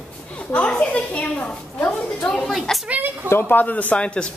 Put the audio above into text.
I want to see the camera. Don't like. That's really cool. Don't bother the scientists.